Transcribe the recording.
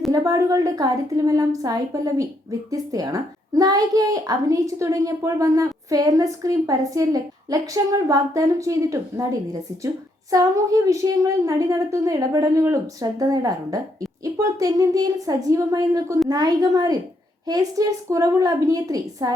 നിലപാടുകളുടെ കാര്യത്തിലുമെല്ലാം സായി പല്ലവി വ്യത്യസ്തയാണ്. നായികയായി അഭിനയിച്ചു തുടങ്ങിയപ്പോൾ വന്ന ഫെയർനെസ് ക്രീം പരസ്യം ലക്ഷങ്ങൾ വാഗ്ദാനം ചെയ്തിട്ടും നടി നിരസിച്ചു. സാമൂഹ്യ വിഷയങ്ങളിൽ നടി നടത്തുന്ന ഇടപെടലുകളും ശ്രദ്ധ നേടാറുണ്ട്. ഇപ്പോൾ തെന്നിന്ത്യയിൽ സജീവമായി നിൽക്കുന്ന നായികമാരിൽ ഹെയർ സ്റ്റൈൽസ് കുറവുള്ള അഭിനേത്രി.